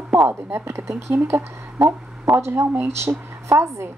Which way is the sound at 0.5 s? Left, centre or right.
Right.